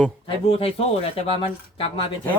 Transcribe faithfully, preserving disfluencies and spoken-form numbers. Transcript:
ไทยบลูไทโซ่แหละแต่ว่ามันกลับมาเป็นไทย